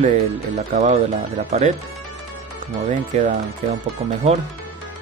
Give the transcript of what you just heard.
El acabado de la pared. Como ven, queda un poco mejor.